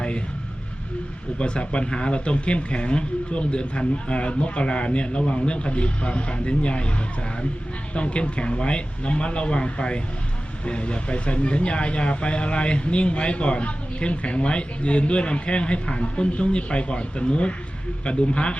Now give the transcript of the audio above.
อุปสรรคปัญหาเราต้องเข้มแข็งช่วงเดือนมกราเนี่ยระวังเรื่องคดีความการสัญญาเอกสารต้องเข้มแข็งไว้ระมัดระวังไป อย่าไปเซ็นสัญญาอย่าไปอะไรนิ่งไว้ก่อน เข้มแข็งไว้ยืนด้วยลำแข้งให้ผ่านพ้นช่วงนี้ไปก่อนตนุกระดุมพระ